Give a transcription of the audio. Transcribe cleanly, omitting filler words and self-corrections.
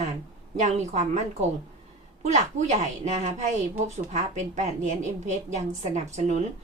านยังมีความมั่นคง ผู้หลักผู้ใหญ่นะคะไพ่ภพสุภาเป็น8เหรียญ Empress ยังสนับสนุน